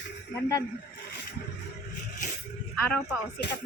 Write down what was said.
Ganda, no? Araw pa oh, sikat.